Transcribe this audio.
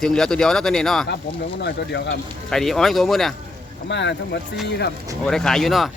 ถึงเหลือตัวเดียวแล้วตัวนี้เนาะ ครับผมเหลือมาหน่อยตัวเดียวครับ ขายดีเอาไหมตัวมือเนี่ย เอามาทั้งหมดสี่ครับ โอ้ได้ขายอยู่เนาะ